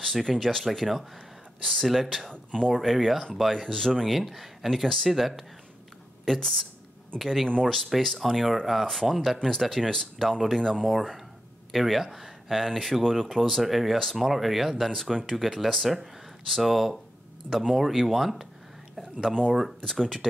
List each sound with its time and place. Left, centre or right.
0.0 s speech: centre
2.3 s speech: left
2.7 s speech: centre
4.1 s speech: centre
4.8 s speech: centre
6.2 s speech: centre
7.2 s speech: centre
7.6 s speech: centre
13.5 s speech: centre
19.9 s speech: centre